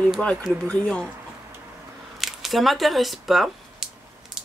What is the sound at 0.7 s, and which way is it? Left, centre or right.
Speech, centre.